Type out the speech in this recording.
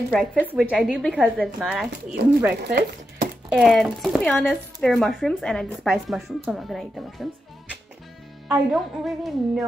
Breakfast, which I do because it's not actually eating breakfast. And to be honest, there are mushrooms and I despise mushrooms, so I'm not gonna eat the mushrooms. I don't really know.